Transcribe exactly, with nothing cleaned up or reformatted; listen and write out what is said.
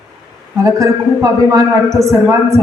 मला खरं खूप अभिमान वाटतो सर्वांचा.